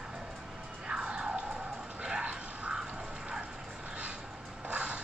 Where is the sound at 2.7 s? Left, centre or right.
Centre.